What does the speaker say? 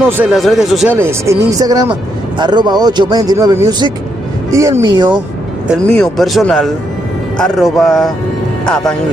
En las redes sociales, en Instagram, @829music, y el mío personal, @Adan.